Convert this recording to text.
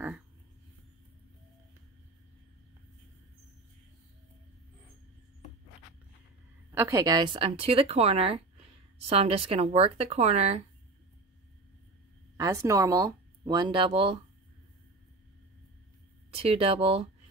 Okay guys, I'm to the corner, so I'm just going to work the corner as normal. 1 double, 2 double.